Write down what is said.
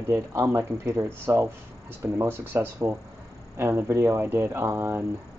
Did on my computer itself has been the most successful, and the video I did on